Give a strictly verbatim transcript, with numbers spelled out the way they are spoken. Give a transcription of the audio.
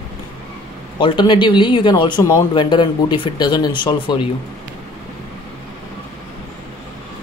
Alternatively, you can also mount vendor and boot if it doesn't install for you.